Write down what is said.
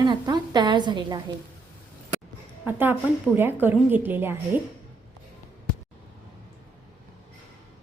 आता तयार झालेलं आहे. आता आपण पुऱ्या करून घेतलेल्या आहेत.